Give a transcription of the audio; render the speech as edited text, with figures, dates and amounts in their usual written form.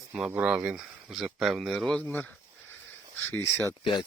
Набрав він вже певний розмір 65.